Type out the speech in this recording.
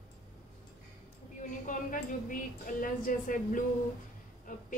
unicorn का जो भी कलर्स जैसे ब्लू,